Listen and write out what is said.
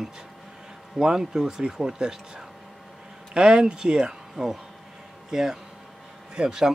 1, 2, 3, 4 tests. And here, oh yeah, we have some.